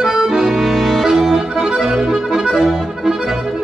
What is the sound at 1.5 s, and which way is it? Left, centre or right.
Accordion, centre.